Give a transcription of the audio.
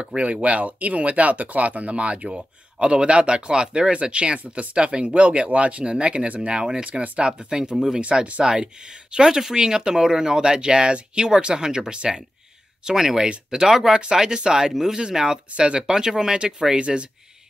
Really well, even without the cloth on the module. Although without that cloth, there is a chance that the stuffing will get lodged in the mechanism now, and it's going to stop the thing from moving side to side. So after freeing up the motor and all that jazz, he works 100%. So anyways, the dog rocks side to side, moves his mouth, says a bunch of romantic phrases,